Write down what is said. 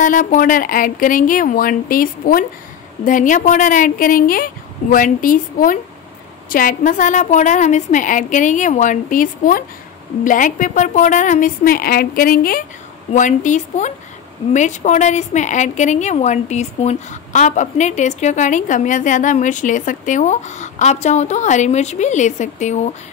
मसाला powder add करेंगे 1 teaspoon, धनिया powder add करेंगे 1 टीस्पून, चाट मसाला पाउडर हम इसमें ऐड करेंगे 1 teaspoon, black pepper powder हम इसमें ऐड करेंगे 1 टीस्पून, मिर्च पाउडर इसमें ऐड करेंगे 1 टीस्पून। आप अपने टेस्ट के अकॉर्डिंग कम या ज़्यादा मिर्च ले सकते हो, आप चाहो तो हरी मिर्च भी ले सकते हो।